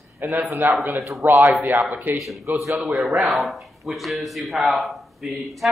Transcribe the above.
And then from that, we're going to derive the application. It goes the other way around, which is you have the